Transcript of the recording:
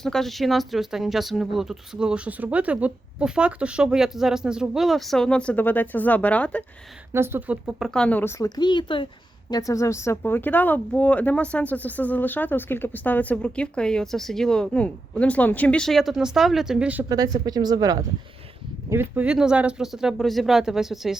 Чесно кажучи, і настрою останнім часом не було тут особливо щось робити, бо по факту, що би я тут зараз не зробила, все одно це доведеться забирати. У нас тут от по паркану росли квіти, я це все повикидала, бо нема сенсу це все залишати, оскільки поставиться бруківка і оце все діло, ну, одним словом, чим більше я тут наставлю, тим більше придеться потім забирати. І відповідно зараз просто треба розібрати весь оцей.